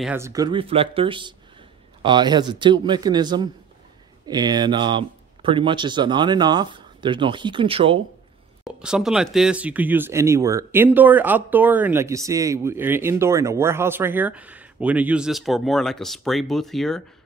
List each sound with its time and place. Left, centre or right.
0.0 s speech: centre
8.6 s speech: centre